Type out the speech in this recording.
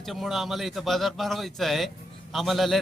त्याच्यामुळं आम्हाला इथं बाजार भरवायचा आहे. आम्हाला लय.